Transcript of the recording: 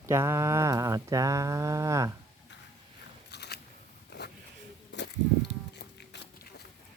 จ้า จ้า